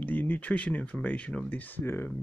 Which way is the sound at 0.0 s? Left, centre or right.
Left.